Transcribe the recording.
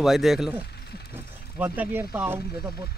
भाई देख लो। बनता की तो आऊंगे तो।